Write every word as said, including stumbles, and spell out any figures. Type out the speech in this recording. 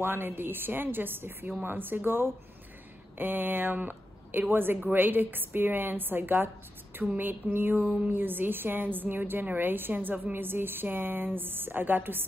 One edition just a few months ago. Um, it was a great experience. I got to meet new musicians, new generations of musicians. I got to